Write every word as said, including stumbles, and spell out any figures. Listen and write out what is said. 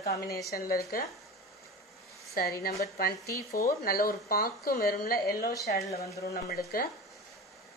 காம்பினேஷனில் இருக்கு. Sorry number twenty four நல்ல ஒரு பாக்கு மெரூனில் எல்லோ ஷேடில் வந்துடும் நம்மளுக்கு.